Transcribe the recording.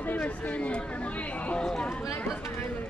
They were standing in front of me.